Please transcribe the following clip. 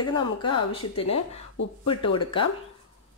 നമുക്ക് ആവശ്യത്തിന് ഉപ്പിട്ട് കൊടുക്കാം.